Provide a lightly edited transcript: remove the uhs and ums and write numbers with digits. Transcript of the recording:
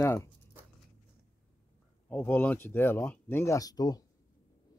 Olha o volante dela, ó. Nem gastou.